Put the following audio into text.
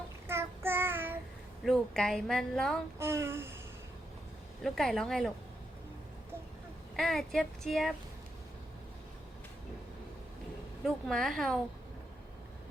ลูกไก่มันร้อง ลูกไก่ร้องไงลูก เจี๊ยบเจี๊ยบ ลูกหมาเห่า